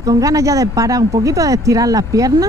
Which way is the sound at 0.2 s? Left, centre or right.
Right.